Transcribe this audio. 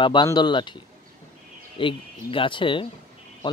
বা বান্দর লাঠি। এই গাছে।